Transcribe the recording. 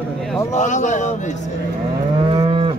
Allah rızalığımız.